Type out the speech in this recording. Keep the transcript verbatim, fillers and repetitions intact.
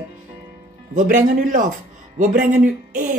We brengen u lof, we brengen u eer.